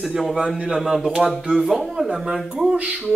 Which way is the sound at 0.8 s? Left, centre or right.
Centre.